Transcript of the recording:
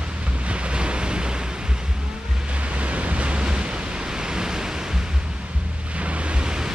(no speech)